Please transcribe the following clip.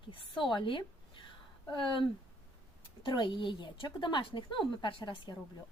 Солі, троє яєчок домашніх, ну, ми перший раз я роблю.